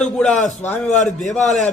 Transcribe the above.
కూడా స్వామివారి దేవాలయ.